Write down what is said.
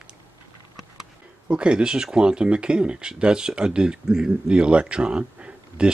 Okay, this is quantum mechanics. That's the electron. This